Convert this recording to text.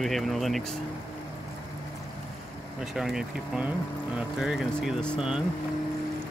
New Haven or Lenox. Wish I don't get people on. And up there you can see the sun.